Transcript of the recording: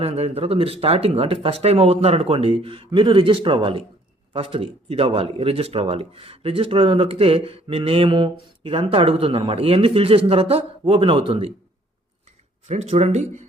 అయిన తర్వాత మీరు స్టార్టింగ్ అంటే ఫస్ట్ టైం అవుతున్నారు అనుకోండి, మీరు రిజిస్టర్ అవ్వాలి. ఫస్ట్ది ఇది అవ్వాలి, రిజిస్టర్ అవ్వాలి. రిజిస్టర్ నొక్కితే మీ నేము ఇదంతా అడుగుతుంది అనమాట. ఇవన్నీ ఫిల్ చేసిన తర్వాత ఓపెన్ అవుతుంది. ఫ్రెండ్స్ చూడండి.